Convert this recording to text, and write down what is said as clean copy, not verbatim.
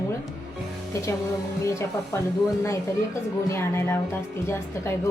त्याच्यामुळं मग मी याच्या पप्पाला दोन नाही तर एकच गोणी आणायला लावत असते, जास्त काय.